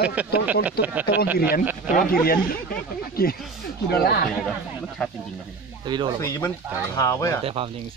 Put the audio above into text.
ตกลงกี่เหรียญตกลงกี่เหรียญ กี่ดอลลาร์ มันชัดจริงๆนะพี่ แต่วิดีโอ สีมันขาวไว้อะ แต่ภาพนิ่ง